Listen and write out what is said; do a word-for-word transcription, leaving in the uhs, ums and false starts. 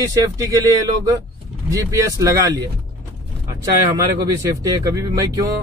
Safety के लिए ये लोग G P S लगा लिए, अच्छा है, हमारे को भी सेफ्टी है। कभी भी मैं क्यों।